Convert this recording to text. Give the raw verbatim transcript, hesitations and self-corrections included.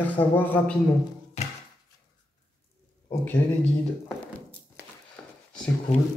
Savoir rapidement. Ok, les guides. C'est cool.